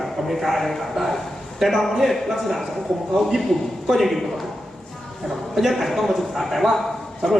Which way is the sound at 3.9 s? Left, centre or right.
Centre.